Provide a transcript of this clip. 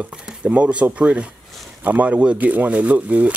The motor's so pretty, I might as well get one that look good.